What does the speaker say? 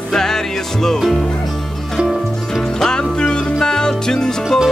Thaddeus Lowe. Climb through the mountains.